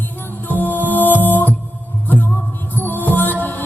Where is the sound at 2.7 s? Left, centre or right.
Left.